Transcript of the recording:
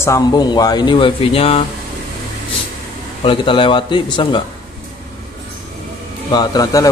Sambung. Wah, ini wifi-nya kalau kita lewati bisa nggak? Wah, ternyata.